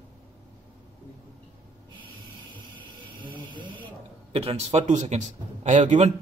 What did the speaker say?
It runs for 2 seconds. I have given